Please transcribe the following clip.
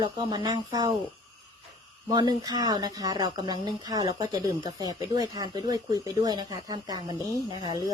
เราก็มานั่งเฝ้า หม้อนึ่งข้าวนะคะ เรากำลังนึ่งข้าวเราก็จะดื่มกาแฟไปด้วยทานไปด้วยคุยไปด้วยนะคะท่ามกลางวันนี้นะคะเลือก